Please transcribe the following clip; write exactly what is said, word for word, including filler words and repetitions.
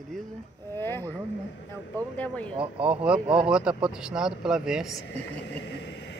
Beleza? É. Tamo junto, né? É o pão de amanhã. Ó, ó, o Juan, ó, o Juan tá patrocinado pela V S.